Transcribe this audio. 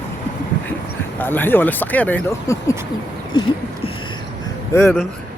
Kala nyo, wala sakyan eh, no? Ayan, no?